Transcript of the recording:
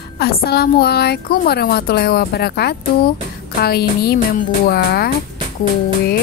Assalamualaikum warahmatullahi wabarakatuh. Kali ini membuat kue.